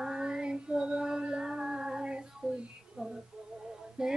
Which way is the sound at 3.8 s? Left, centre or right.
Centre.